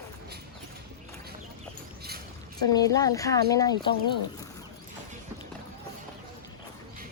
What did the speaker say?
จะมีร้านค้าแม่นะอยู่ตรงนี้